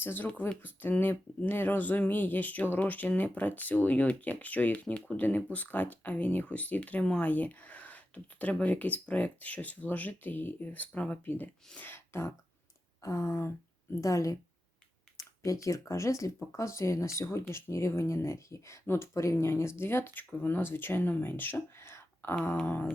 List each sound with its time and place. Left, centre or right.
0.0 s speech: left
15.4 s speech: left